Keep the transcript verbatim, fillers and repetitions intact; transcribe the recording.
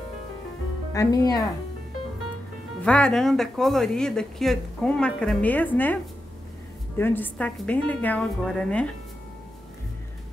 A minha varanda colorida aqui com macramês, né? Deu um destaque bem legal agora, né?